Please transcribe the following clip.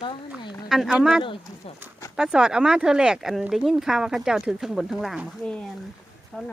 อันเอามา ป้าสอดเอามาเธอแรกอันได้ยินข่าวว่าเขาเจ้าถือทั้งบนทั้งล่างบ่ แม่นเขา